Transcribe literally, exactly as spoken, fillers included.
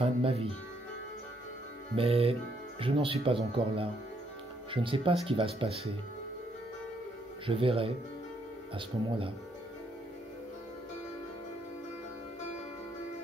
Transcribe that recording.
Fin de ma vie. Mais je n'en suis pas encore là. Je ne sais pas ce qui va se passer. Je verrai à ce moment-là.